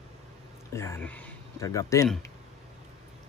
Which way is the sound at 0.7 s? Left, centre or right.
Centre.